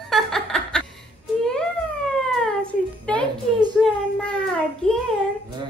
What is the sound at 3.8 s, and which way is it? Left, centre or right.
Speech, centre.